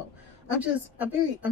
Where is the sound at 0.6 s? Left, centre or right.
Centre.